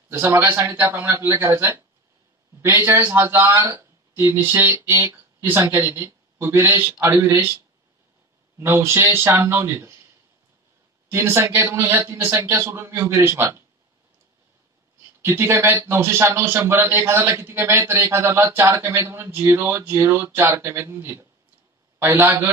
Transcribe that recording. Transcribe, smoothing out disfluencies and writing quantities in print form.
जसं मगाशी सांगितलं त्याप्रमाणे आपल्याला करायचं आहे. 42,301 ही संख्या दिली, उभी रेष आडवी रेष 996 लिहिलं. तीन संख्या आहेत म्हणून ह्या तीन संख्या सोडून मी उभी रेष मारली. किती कमी आहेत? 996, 100, 1000ला किती कमी आहेत? तर 1000ला 4 कमी आहेत म्हणून 0 0 4 कमी आहेत म्हणून लिहिलं. पहिला गट.